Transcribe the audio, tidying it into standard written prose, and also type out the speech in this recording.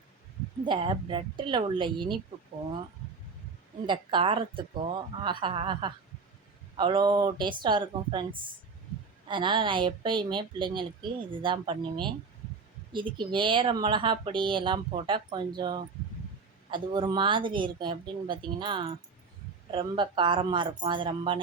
இந்த ப்ரெட்டில் உள்ள இனிப்புக்கும் இந்த காரத்துக்கும் ஆஹா ஆஹா அவ்வளோ டேஸ்ட்டாக இருக்கும் ஃப்ரெண்ட்ஸ். அதனால் நான் எப்பயுமே பிள்ளைங்களுக்கு இதுதான் பண்ணுவேன். இதுக்கு வேறு மிளகா பொடியெல்லாம் போட்டால் கொஞ்சம் அது ஒரு மாதிரி இருக்கும். எப்படின்னு பார்த்தீங்கன்னா ரொம்ப காரமாக இருக்கும். அது ரொம்ப.